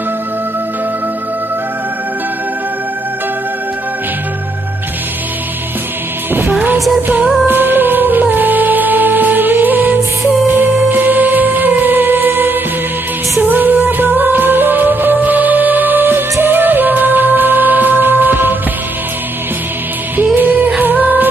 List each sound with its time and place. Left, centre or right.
7.0 s music: right
20.2 s music: right